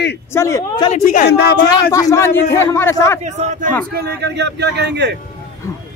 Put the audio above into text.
चलिए चलिए ठीक है, चिराग पासवान जी थे हमारे साथ। इसको लेकर के आप क्या कहेंगे?